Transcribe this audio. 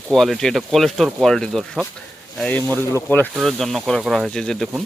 Quality, এটা কোলেস্টোর quality দর্শক। এই মরিচগুলো কোলেস্টোরের জন্য করা হয়েছে। যে দেখুন।